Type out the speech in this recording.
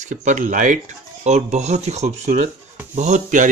इसके पर लाइट और बहुत ही खूबसूरत, बहुत प्यारी।